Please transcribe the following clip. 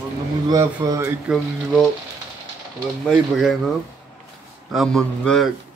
Dan moeten we even, ik kan jullie wel wat meebrengen naar mijn werk.